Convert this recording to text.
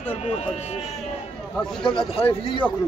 خاص يدير الحريفيه ياكلوا.